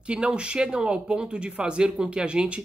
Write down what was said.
que não chegam ao ponto de fazer com que a gente